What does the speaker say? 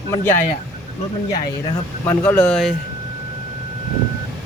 มันใหญ่อะรถมันใหญ่นะครับ มันก็เลย